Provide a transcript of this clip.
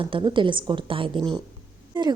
ಅಂತಲೂ ತಿಳಿಸ್ಕೊಡ್ತಾ ಇದ್ದೀನಿ.